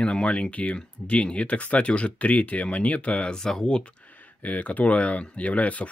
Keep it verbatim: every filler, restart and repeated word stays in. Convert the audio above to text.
На маленькие деньги. Это, кстати, уже третья монета за год, которая является.